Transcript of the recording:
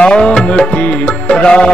की।